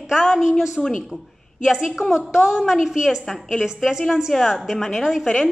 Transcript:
Cada niño es único y así como todos manifiestan el estrés y la ansiedad de manera diferente,